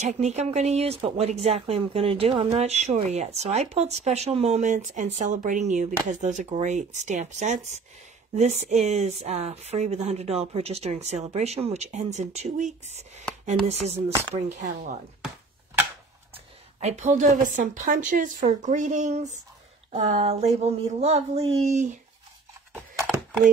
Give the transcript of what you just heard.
Technique I'm going to use, but what exactly I'm going to do, I'm not sure yet. So I pulled Special Moments and Celebrating You because those are great stamp sets. This is free with a $100 purchase during Sale-A-Bration, which ends in 2 weeks, and this is in the spring catalog. I pulled over some punches for greetings, Label Me Lovely,